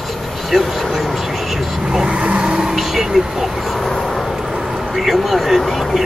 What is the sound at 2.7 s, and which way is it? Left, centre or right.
Speech, centre.